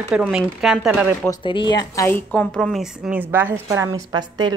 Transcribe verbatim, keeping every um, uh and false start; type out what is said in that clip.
Pero me encanta la repostería. Ahí compro mis, mis bases para mis pasteles.